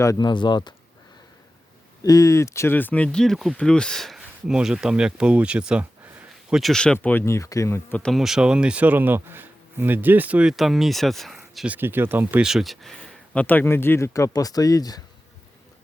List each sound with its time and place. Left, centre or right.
0.2 s speech: left
2.0 s speech: left
2.7 s speech: left; by 4.2 s centre
4.4 s speech: centre
6.5 s speech: centre
6.7 s speech: centre
7.3 s speech: left
8.1 s speech: centre
10.5 s speech: centre
11.8 s speech: right
12.4 s speech: centre
13.0 s speech: centre; by 15.0 s left